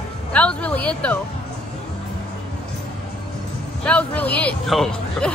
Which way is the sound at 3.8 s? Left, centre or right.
Centre.